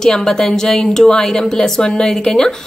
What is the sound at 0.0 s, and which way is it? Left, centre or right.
A woman's voice, centre.